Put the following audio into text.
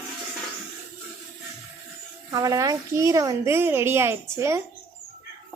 அவ்வளோதான், கீரை வந்து ரெடி ஆயிடுச்சு.